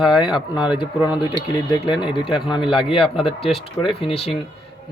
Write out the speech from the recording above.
আপনার এই যে পুরোনো দুইটা ক্লিপ দেখলেন, এই দুইটা এখন আমি লাগিয়ে আপনাদের টেস্ট করে ফিনিশিং।